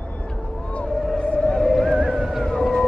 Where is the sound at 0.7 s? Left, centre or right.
Left.